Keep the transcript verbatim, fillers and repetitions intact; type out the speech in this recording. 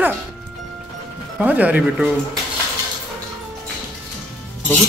कहाँ जा रही बेटू? बाबू।